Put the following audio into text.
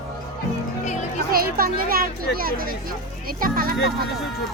আচ্ছা, এই পাঞ্জাবি আর কি কি আছে দেখি? এটা কালারটা ভালো।